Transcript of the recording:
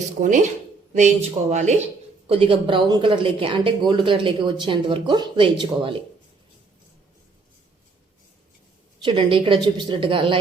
వేసుకొని వేయించుకోవాలి. కొద్దిగా బ్రౌన్ కలర్ లేకే అంటే గోల్డ్ కలర్ లేకే వచ్చేంత వరకు వేయించుకోవాలి. చూడండి, ఇక్కడ చూపిస్తున్నట్టుగా.